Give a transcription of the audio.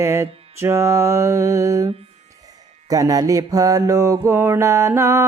ಹೆಚ್ಚ. ಕನಲಿ ಫಲುಗುಣನ.